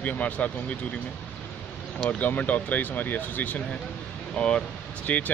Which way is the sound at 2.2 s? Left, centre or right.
Left.